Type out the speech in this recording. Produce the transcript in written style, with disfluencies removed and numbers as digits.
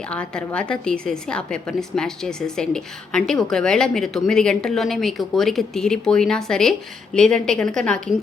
ఆ తర్వాత తీసేసి ఆ పేపర్ని స్మాష్ చేసేసేయండి. అంటే ఒకవేళ మీరు 9 గంటల్లోనే మీకు కోరిక తీరిపోయినా సరే, లేదంటే కనుక నాకు.